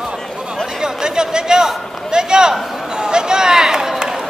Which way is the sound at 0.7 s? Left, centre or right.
Right.